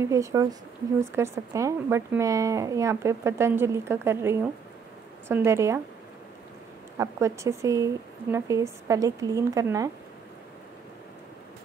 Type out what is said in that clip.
Face wash use कर सकते हैं, बट मैं यहाँ पे पतंजलि का कर रही हूँ, सौंदर्या। आपको अच्छे से अपना फेस पहले क्लीन करना है।